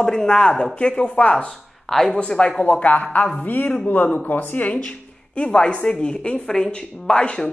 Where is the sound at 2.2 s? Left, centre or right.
Centre.